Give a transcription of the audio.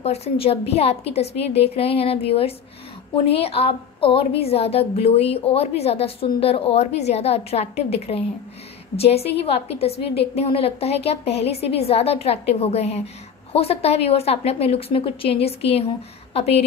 Person जब भी आपकी तस्वीर देख रहे हैं ना व्यूअर्स, उन्हें आप और भी ज़्यादा ग्लोई, और भी ज़्यादा सुंदर, और भी ज़्यादा अट्रैक्टिव दिख रहे हैं। जैसे ही वो आपकी तस्वीर देखते हैं उन्हें लगता है कि आप पहले से भी ज़्यादा अट्रैक्टिव हो गए हैं। हो सकता है व्यूअर्स आपने अपने लुक्स में कुछ चेंजेस किए हों, अपीयरेंस।